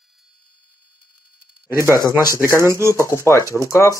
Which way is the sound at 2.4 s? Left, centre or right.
Right.